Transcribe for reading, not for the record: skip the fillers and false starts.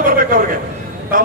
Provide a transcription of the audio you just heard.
ಬರ್ಬೇಕು ಅವ್ರಿಗೆ.